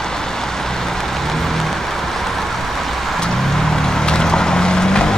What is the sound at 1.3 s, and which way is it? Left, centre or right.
Vehicle, centre.